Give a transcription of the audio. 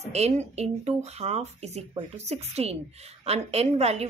N into half is equal to 16 and n value.